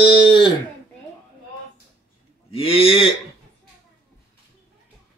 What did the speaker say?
Yeah.